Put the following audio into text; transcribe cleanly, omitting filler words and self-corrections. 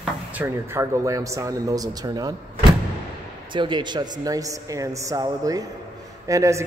Turn your cargo lamps on and those will turn on. Tailgate shuts nice and solidly. And as you